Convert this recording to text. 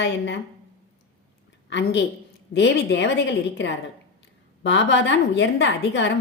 என்ன? அங்கே தேவி தேவதைகள் இருக்கிறார்கள். பாபாதான் உயர்ந்த அதிகாரம்.